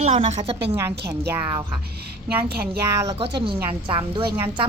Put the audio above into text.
เรานะคะจะเป็นงานแขนยาวค่ะ งานแขนยาวแล้วก็จะมีงานจำด้วยงานจำ